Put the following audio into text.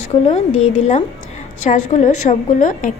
গুলো দিয়ে দিলাম। শ্বাসগুলো সবগুলো এক।